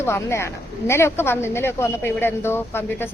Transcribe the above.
വന്നതാണ്. ഇന്നലെയൊക്കെ വന്നപ്പോൾ ഇവിടെ എന്തോ കമ്പ്യൂട്ടർ.